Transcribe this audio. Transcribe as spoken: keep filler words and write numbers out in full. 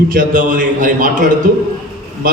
చేద్దామని అని మాట్లాడుతూ.